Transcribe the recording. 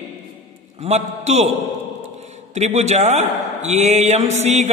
ಮತ್ತು ತ್ರಿಭುಜ AMC.